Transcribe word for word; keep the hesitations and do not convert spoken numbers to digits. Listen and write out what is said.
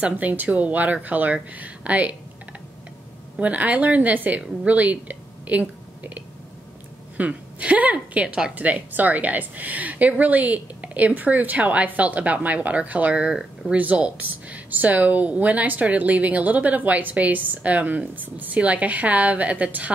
Something to a watercolor. I, when I learned this, it really, in, hmm, can't talk today. Sorry guys. It really improved how I felt about my watercolor results. So when I started leaving a little bit of white space, um, see like I have at the top,